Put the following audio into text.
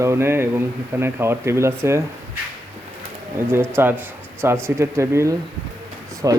এবং এখানে খাওয়ার টেবিল আছে। এই যে চার সিটের টেবিল, 6।